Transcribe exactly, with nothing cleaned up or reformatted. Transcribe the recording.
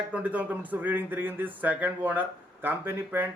Twenty thousand kilometers reading తిరిగింది. Second owner, company paint.